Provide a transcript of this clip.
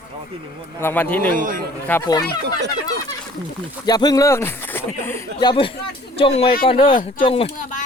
รางวัลที่หนึ่งครับผม อย่าเพิ่งเลิกนะ อย่าเพิ่งจงไว้ก่อนเด้อจงไว้ เมื่อบ้าน